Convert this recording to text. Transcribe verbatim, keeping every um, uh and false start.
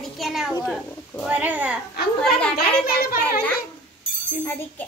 ಅದಕ್ಕೆ ನಾವು ಹೊರಗ ಹೊರಗೆ ಆಟ ಆಡಕ್ ಆಗ್ತಾ ಇಲ್ಲ ಅದಕ್ಕೆ.